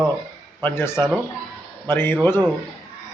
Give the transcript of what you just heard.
పనిచేస్తాను. మరి ఈరోజు.